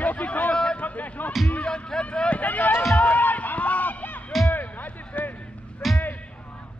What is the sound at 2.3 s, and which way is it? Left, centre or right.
Run, left.